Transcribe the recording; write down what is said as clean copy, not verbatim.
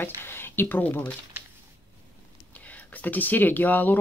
И пробовать. Кстати, серия